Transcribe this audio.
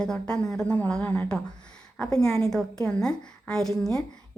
തൊട്ടാൽ നീറുന്ന മുളകാണ് കേട്ടോ. അപ്പം ഞാനിതൊക്കെ ഒന്ന് അരിഞ്ഞ്.